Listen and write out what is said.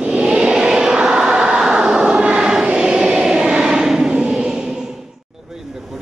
இந்த கொடி.